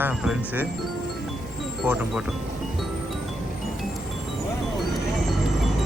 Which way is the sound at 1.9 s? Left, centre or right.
Centre.